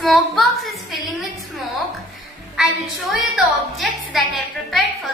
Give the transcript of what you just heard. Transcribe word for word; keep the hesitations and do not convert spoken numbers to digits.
Smoke box is filling with smoke. I will show you the objects that I prepared for.